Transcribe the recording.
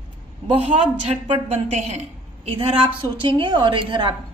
बहुत झटपट बनते हैं। इधर आप सोचेंगे और इधर आप।